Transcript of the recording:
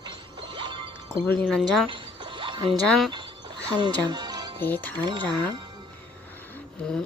고블린 한 장, 한 장, 한 장. 네, 다 한 장.